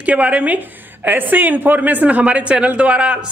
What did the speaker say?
के बारे में। ऐसी इंफॉर्मेशन हमारे चैनल द्वारा।